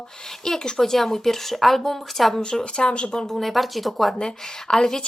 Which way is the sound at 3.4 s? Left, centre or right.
Centre.